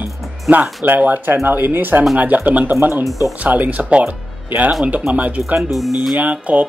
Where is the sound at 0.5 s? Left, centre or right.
Right.